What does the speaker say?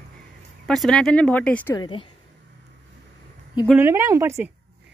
परसों बनाए थे ना, बहुत टेस्टी हो रहे थे। ये गुड़ू ने बनाया हूँ परसों।